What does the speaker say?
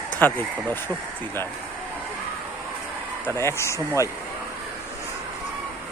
তাদের কোনো শক্তি নাই। তারা এক সময়।